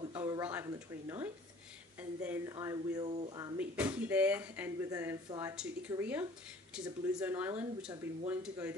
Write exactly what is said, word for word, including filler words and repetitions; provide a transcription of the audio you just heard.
I'll arrive on the twenty-ninth, and then I will um, meet Becky there, and we're going to fly to Ikaria, which is a blue zone island, which I've been wanting to go